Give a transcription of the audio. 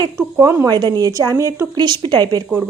একটু কম ময়দা নিয়েছি, আমি একটু ক্রিস্পি টাইপের করব।